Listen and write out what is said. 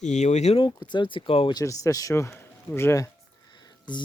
І огірок це цікаво через те, що вже.